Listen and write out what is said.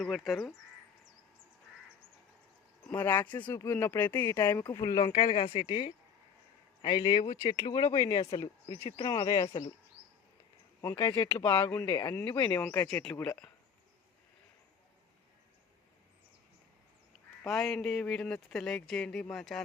పెడతారు. మా రాక్షసి ఊపి ఉన్నప్పుడైతే ఈ టైంకు ఫుల్ వంకాయలు కాసేటి, అవి లేవు. చెట్లు కూడా పోయినాయి అసలు, విచిత్రం అదే అసలు. వంకాయ చెట్లు బాగుండే, అన్నీ పోయినాయి వంకాయ చెట్లు కూడా. బాయ్ అండి. వీడియో నచ్చితే లైక్ చేయండి మా ఛానల్.